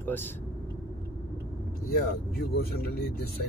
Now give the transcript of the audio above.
Close. Yeah, you go suddenly this side.